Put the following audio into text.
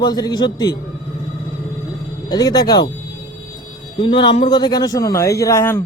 বলছে, এটা কি সত্যি? এদিকে তাকাও, তুমি তোমার আম্মুর কথা কেন শোনো না? এই যে রায়হান।